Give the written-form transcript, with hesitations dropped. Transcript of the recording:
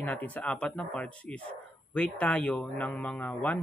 Natin sa apat na parts is wait tayo ng mga 1.